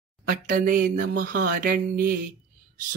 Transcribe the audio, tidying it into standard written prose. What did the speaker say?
अटनेन महारण्ये।